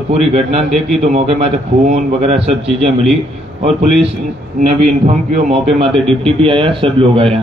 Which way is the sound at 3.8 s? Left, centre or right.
Right.